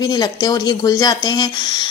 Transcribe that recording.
भी नहीं लगते और ये घुल जाते हैं।